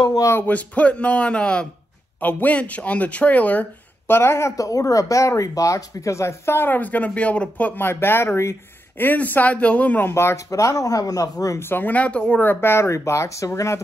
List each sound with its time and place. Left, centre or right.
0.2 s speech: left
0.5 s speech: centre
4.1 s speech: left
10.1 s speech: left
11.6 s speech: left
12.4 s speech: left